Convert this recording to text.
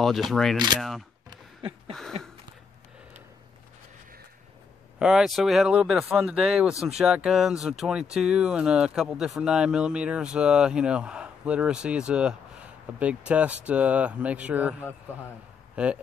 All just raining down. All right, so we had a little bit of fun today with some shotguns, some 22 and a couple different 9 millimeters. You know, literacy is a big test. Make sure left behind.